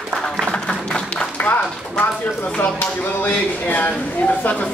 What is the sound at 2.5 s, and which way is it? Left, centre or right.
Speech, left.